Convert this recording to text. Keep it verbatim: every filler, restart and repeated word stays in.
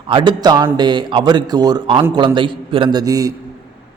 அடுத்த ஆண்டே அவருக்கு ஓர் ஆண் குழந்தை பிறந்தது.